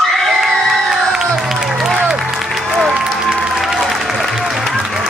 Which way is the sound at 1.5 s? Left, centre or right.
Centre.